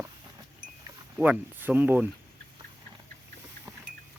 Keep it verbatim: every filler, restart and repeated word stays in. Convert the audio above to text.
อ้วนสมบูรณ์